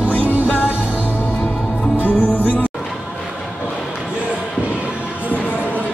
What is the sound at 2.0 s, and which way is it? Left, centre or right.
Music, left.